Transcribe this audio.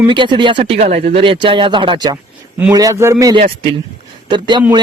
Humic acid यासाठी घालायचं, जर या झाडाच्या मुळ्या जर मेल्या असतील तर त्या मुळ्या.